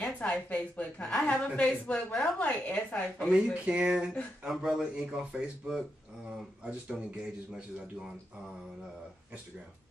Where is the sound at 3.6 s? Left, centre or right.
Centre.